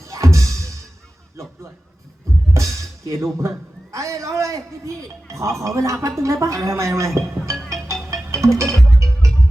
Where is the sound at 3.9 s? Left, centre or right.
Right.